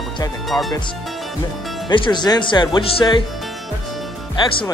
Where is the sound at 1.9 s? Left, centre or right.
Centre.